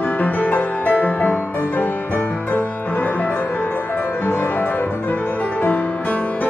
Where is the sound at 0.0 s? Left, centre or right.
Left.